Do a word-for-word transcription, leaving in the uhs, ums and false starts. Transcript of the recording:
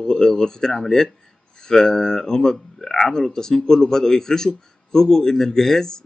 غرفتين عمليات، فهم عملوا التصميم كله، بدأوا يفرشوا، فوجئوا ان الجهاز.